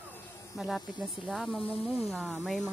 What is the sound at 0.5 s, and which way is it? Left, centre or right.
Speech, centre.